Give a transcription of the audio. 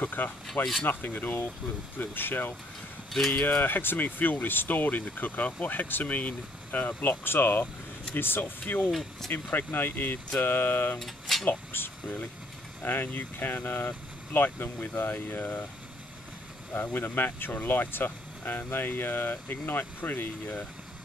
Cooker weighs nothing at all, little shell. The hexamine fuel is stored in the cooker. What hexamine blocks are is sort of fuel impregnated blocks, really, and you can light them with a match or a lighter, and they ignite pretty